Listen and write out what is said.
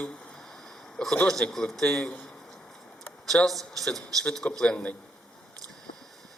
Художніх колективів. Час швидкоплинний.